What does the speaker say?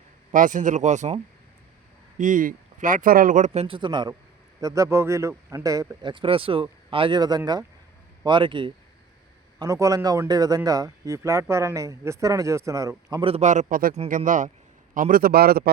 ప్యాసింజర్ల కోసం ఈ ప్లాట్ఫారాలు కూడా పెంచుతున్నారు. పెద్ద బోగీలు అంటే ఎక్స్ప్రెస్ ఆగే విధంగా, వారికి అనుకూలంగా ఉండే విధంగా ఈ ప్లాట్ఫారాన్ని విస్తరణ చేస్తున్నారు. అమృత భారత్ పథకం కింద, అమృత భారత్.